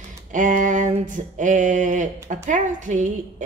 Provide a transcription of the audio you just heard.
And apparently,